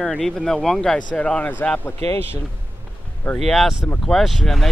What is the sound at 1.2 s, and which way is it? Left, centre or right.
Speech, centre.